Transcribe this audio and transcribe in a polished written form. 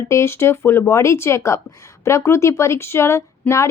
Test, full body checkup, પ્રકૃતિ પરીક્ષણ, નાડી.